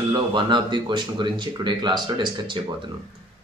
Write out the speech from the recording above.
One of the question గురించి today క్లాస్లో discuss చేయబోతున్నాం.